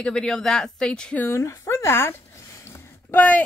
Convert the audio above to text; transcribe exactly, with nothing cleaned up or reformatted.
Make a video of that. Stay tuned for that. But